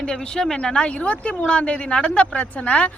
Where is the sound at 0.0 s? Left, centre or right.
Centre.